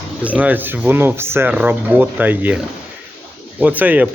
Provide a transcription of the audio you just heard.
Значить, воно все работає. Оце я.